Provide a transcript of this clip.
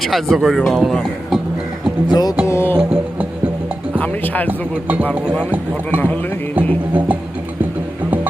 সাহায্য করি পাবো না, যেহেতু আমি সাহায্য করতে পারবো না, ঘটনা হলে ইনি।